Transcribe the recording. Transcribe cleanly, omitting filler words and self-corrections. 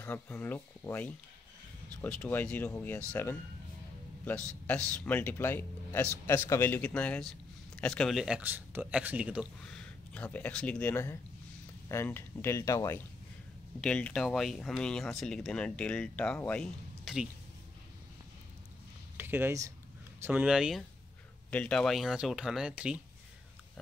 यहाँ पे हम लोग y equals to y0 हो गया 7 plus s multiply s, s का वैल्यू कितना है गाइस, s का वैल्यू x, तो x लिख दो, यहाँ पे x लिख देना है। And delta y हमें यहाँ से लिख देना है डेल्टा y 3। ठीक है गाइज, समझ में आ रही है। डेल्टा y यहाँ से उठाना है 3।